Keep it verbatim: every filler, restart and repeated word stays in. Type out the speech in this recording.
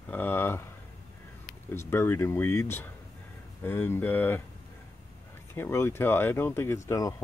Uh, is buried in weeds, and uh, I can't really tell. I don't think it's done a